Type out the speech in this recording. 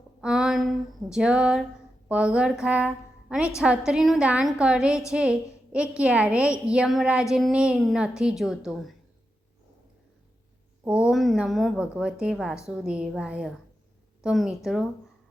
અન્ન, જળ, પગરખાં અને છત્રીનું દાન કરે છે એ ક્યારેય યમરાજને નથી જોતો. ઓમ નમો ભગવતે વાસુદેવાય. તો મિત્રો.